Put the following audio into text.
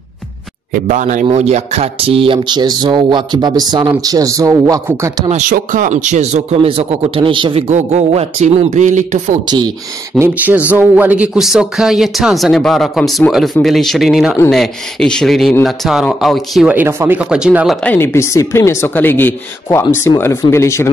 Ebana, ni moja kati ya mchezo wa kibabe sana, mchezo wa kukatana shoka, mchezo ukiweza kuwakutanisha vigogo wa timu mbili tofauti. Ni mchezo wa ligi kuu soka ya Tanzania bara kwa msimu 2024-25 au ikiwa inafahamika kwa jina la NBC Premier Soccer League kwa msimu 2024.